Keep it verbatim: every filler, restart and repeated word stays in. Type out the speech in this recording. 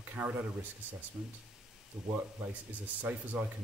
Carried out a risk assessment. The workplace is as safe as I can.